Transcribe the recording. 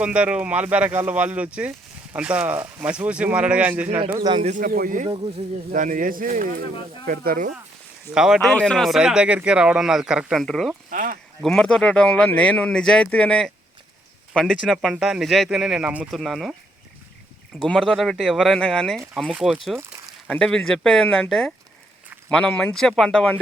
కొందరు మాలబేరకాళ్ళు వాళ్ళు వచ్చి అంతా మసిపూసి మారడగా అని చేసినట్టు దాన్ని తీసుకుపోయి దాన్ని వేసి పెడతారు. కాబట్టి నేను రైతు దగ్గరికి రావడం నాది కరెక్ట్ అంటారు. గుమ్మడి తోట వల్ల నేను నిజాయితీగానే పండించిన పంట నిజాయితీగానే నేను అమ్ముతున్నాను. గుమ్మడి తోట పెట్టి ఎవరైనా కానీ అమ్ముకోవచ్చు. అంటే వీళ్ళు చెప్పేది ఏంటంటే మనం మంచిగా పంట.